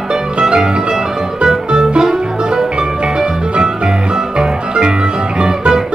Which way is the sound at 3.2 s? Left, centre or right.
Centre.